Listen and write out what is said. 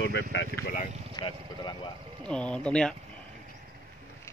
โดนไป80กว่าล้าน80กว่าตารางวา อ๋อตรงเนี้ย